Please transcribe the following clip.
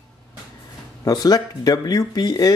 Now select WPA.